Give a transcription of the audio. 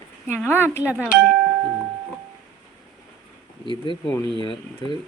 ഞങ്ങളെ നാട്ടിലതാ പറയാ. ഇത് പോണിയ, ഇത്.